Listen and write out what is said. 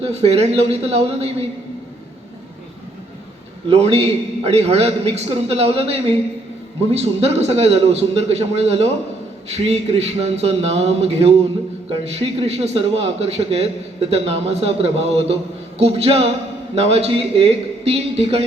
Fair and lovely तर लावलं नाही मी, लोणी आणि हळद मिक्स करून तर लावलं नाही मी, मग मी सुंदर कसं काय झालो? सुंदर कशामुळे झालो? श्रीकृष्णांचं नाम घेऊन. कारण श्रीकृष्ण सर्व आकर्षक आहेत, तर त्या नामाचा प्रभाव होतो. कुब्जा नावाची एक तीन ठिकाणी.